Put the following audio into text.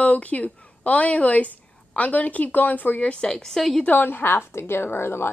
cute. Well, anyways, I'm going to keep going for your sake, so you don't have to give her the money.